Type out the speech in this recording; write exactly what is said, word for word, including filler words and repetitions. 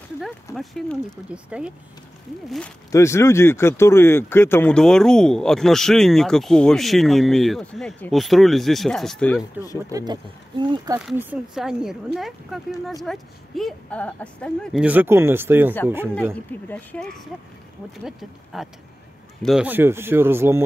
Сюда машина у них вот здесь стоит. И они... То есть люди, которые к этому двору отношения никакого вообще не имеют, Просто, знаете, устроили здесь да, автостоянку. Все вот понятно. Это как несанкционированная, как ее назвать, и а, остальное... Незаконная стоянка, в общем, да. И превращается вот в этот ад. Да, все, все разломали.